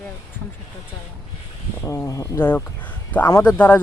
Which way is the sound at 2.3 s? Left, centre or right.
Left.